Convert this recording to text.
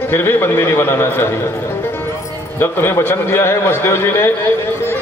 फिर भी बंदी नहीं बनाना चाहिए। जब तुम्हें वचन दिया है वसुदेव जी ने।